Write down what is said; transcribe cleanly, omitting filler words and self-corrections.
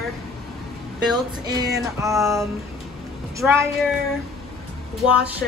Built-in dryer, washer.